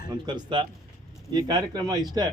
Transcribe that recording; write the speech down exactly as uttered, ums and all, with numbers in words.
ನಮಸ್ಕರಿಸ್ತಾ ಈ ಕಾರ್ಯಕ್ರಮ ಇಷ್ಟೇ.